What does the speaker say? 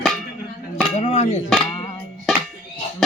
আমি আছি।